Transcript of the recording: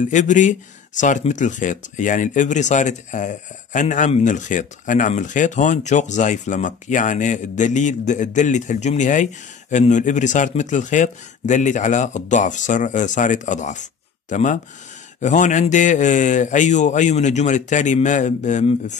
الإبرة صارت مثل الخيط، يعني الإبرة صارت أنعم من الخيط، أنعم من الخيط. هون çok zayıflamak، يعني الدليل دلت هالجملة هاي إنه الإبرة صارت مثل الخيط، دلت على الضعف، صارت أضعف. تمام. هون عندي أي من الجمل التالية ما.